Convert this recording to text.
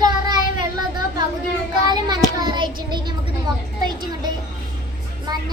കളറായ വെള്ളം അതോ പകുതി മുക്കാലും മഞ്ഞ കളറായിട്ടുണ്ട്. ഇനി നമുക്കിത് മൊത്തമായിട്ട് ഇങ്ങോട്ട് മഞ്ഞ.